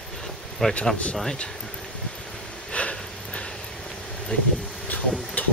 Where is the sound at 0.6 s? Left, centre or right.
Centre.